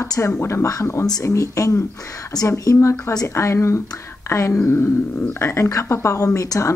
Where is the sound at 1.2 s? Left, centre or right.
Left.